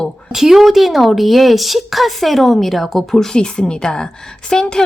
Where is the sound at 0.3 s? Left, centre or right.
Centre.